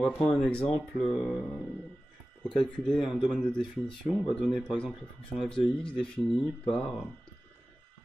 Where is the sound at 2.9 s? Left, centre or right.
Centre.